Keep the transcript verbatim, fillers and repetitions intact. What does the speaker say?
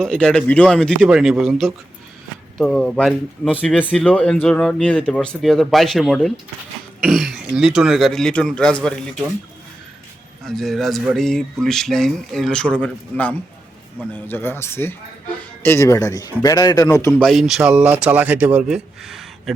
এই গাড়িটা ভিডিও আমি দিতে পারিনি পর্যন্ত, তো বাইরের নসিবে ছিল, এনজো নিয়ে যেতে পারছে। দুই হাজার বাইশের মডেল, লিটনের গাড়ি, লিটন, রাজবাড়ি লিটন, যে রাজবাড়ি পুলিশ লাইন, এগুলো শোরুমের নাম, মানে জায়গা আছে। এই যে ব্যাটারি, ব্যাটারিটা নতুন ভাই, ইনশাল্লাহ চালা খাইতে পারবে।